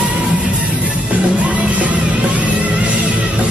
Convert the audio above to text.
(no speech)